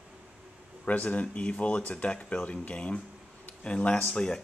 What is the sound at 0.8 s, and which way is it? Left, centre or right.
Speech, left.